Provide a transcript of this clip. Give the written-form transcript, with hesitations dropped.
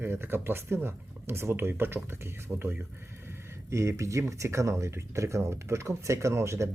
Така пластина з водою, бачок такий з водою. І під ним ці канали йдуть, три канали під бачком. Цей канал вже йде.